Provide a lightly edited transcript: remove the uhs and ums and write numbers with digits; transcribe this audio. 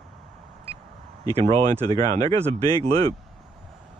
You can roll into the ground. There goes a big loop.